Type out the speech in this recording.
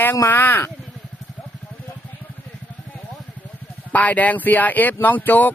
งมา ป้ายแดง CRF น้องโจ๊ก